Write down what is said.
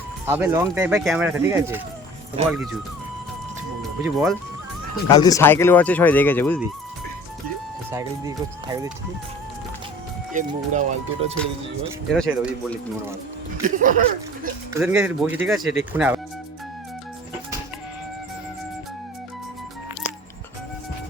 আবে long time ভাই ক্যামেরাতে, ঠিক আছে? বল কিছু, বলছি বল। কাল তুই সাইকেল ওয়াচে সবাই দেখেছে, বুঝলি? সাইকেল দিয়ে সাইকেল দিচ্ছি। এ নোংরা বালতিটা ছেড়ে দিয়েছিস বল। এটা ছেড়ে দেবো, বললি নোংরা মাল। তোদেরকে বসি, ঠিক আছে? এক্ষুনি আবার।